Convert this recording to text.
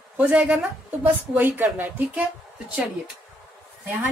हो जाएगा ना। तो बस वही करना है, ठीक है। तो चलिए यहाँ।